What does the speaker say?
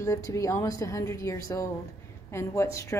Lived to be almost 100 years old, and what struck